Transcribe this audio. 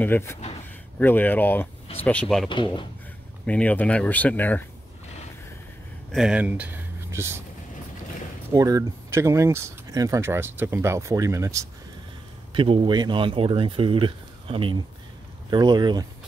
Really at all, especially by the pool. I mean, the other night we were sitting there and just ordered chicken wings and french fries. It took them about 40 minutes. People were waiting on ordering food. I mean, they were literally